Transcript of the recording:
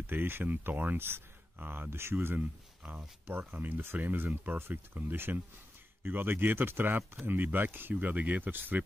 Vegetation, thorns. The shoe is in, I mean the frame is in perfect condition. You got a gaiter trap in the back, you got a gaiter strip.